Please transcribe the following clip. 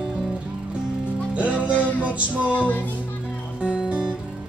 They'll learn much more.